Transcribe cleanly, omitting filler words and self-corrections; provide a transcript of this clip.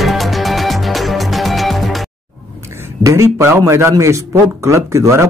डेहरी पड़ाव मैदान में स्पोर्ट क्लब के द्वारा